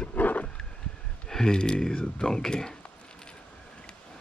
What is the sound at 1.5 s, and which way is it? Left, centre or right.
Speech, left.